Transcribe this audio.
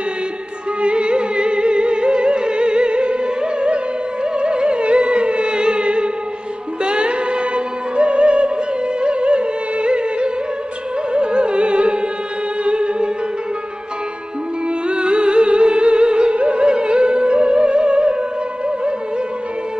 Ettim. Ben dedim.